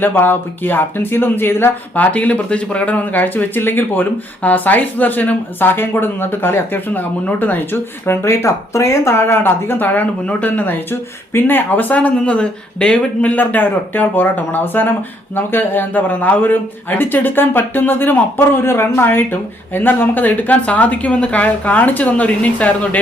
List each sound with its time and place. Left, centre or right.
0.0 s speech: left
2.1 s speech: left
8.0 s a man's voice: left; by 13.3 s centre
13.3 s speech: left